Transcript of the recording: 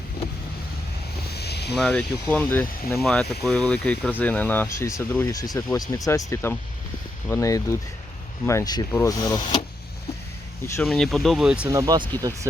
Навіть у Хонди немає такої великої корзини на 62-68 цесті, там вони йдуть менші по розміру. І що мені подобається на баскі, так це.